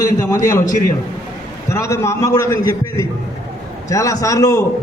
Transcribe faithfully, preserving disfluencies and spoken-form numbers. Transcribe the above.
ఇంతమంది అలా వచ్చిర్రు. తర్వాత మా అమ్మ కూడా అతనికి చెప్పేది చాలాసార్లు.